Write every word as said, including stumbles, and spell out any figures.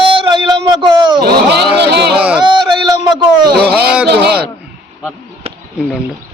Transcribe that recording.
రైలమ్మకు, జోహార్. రైలమ్మకు. జోహార్, జోహార్. ఉండండి.